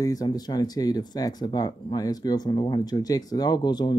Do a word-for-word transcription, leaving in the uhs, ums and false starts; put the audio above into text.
I'm just trying to tell you the facts about my ex-girlfriend, LaWanda Joy Jacobs. It all goes on.